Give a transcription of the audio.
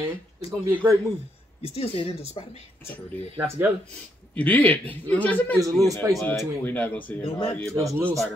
It's gonna be a great movie. You still said Into Spider-Man. Sure did. Not together. You did. You just There's a little space in between. We're not gonna sit here and argue about the Spider.